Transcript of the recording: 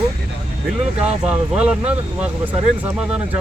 బిల్లులు ఇవ్వాలన్నా మాకు సరైన సమాధానం.